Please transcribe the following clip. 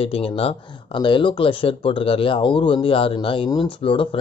கேட்டிங்கன்னா, அந்த yellow colour shirt போட்டிருக்காரு இல்லையா, அவர் வந்து யாருன்னா இன்வின்சிபிளோட.